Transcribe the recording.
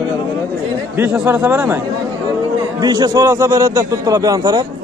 5'e so'rasa beraman. 5'e so'rasa beradi deb turibdilar bu yon taraf.